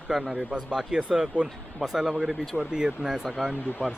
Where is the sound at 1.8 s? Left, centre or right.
Centre.